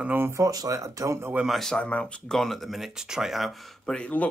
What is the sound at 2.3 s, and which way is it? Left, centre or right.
Speech, centre.